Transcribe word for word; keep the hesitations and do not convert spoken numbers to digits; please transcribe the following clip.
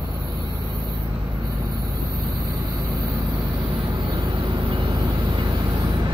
(no speech)